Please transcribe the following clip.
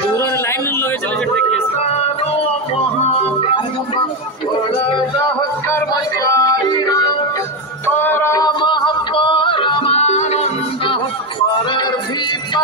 ଦୂରରେ ଲାଇନ୍ ଲଗେଇଥିଲେ, ସେଠି ଦେଖି ଆସି।